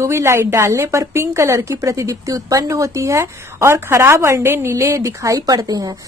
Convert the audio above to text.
UV light डालने पर pink colour की प्रतिदीप्ति उत्पन्न होती है और खराब अंडे नीले दिखाई पड़ते हैं।